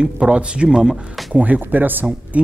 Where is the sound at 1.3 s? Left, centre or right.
Right.